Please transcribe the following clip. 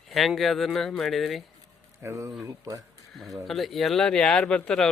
ಹೆಂಗೆ ಅದನ್ನ ಮಾಡಿದ್ರಿ? ಅದು ರೂಪ. ಅಲ್ಲ, ಎಲ್ಲಾರು ಯಾರು ಬರ್ತಾರ.